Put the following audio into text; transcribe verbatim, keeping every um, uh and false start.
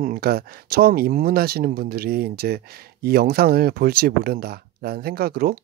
그러니까 처음 입문하시는 분들이 이제 이 영상을 볼지 모른다라는 생각으로.